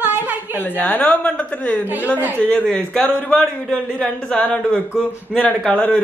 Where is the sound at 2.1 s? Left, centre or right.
Right.